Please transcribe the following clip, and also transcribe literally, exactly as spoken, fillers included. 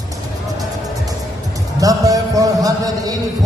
Number four hundred eighty-four.